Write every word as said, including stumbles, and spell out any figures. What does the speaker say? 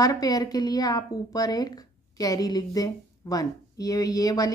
हर pair के लिए आप ऊपर एक कैरी लिख दें वन। ये ये वाली।